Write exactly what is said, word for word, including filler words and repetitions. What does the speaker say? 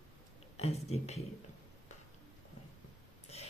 S D P.